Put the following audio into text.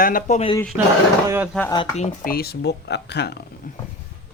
Kaya na po, message na po kayo sa ating Facebook account.